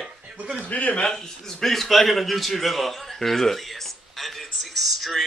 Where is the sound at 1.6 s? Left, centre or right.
Centre.